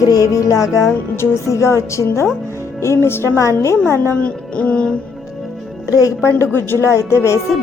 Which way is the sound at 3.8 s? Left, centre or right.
Left.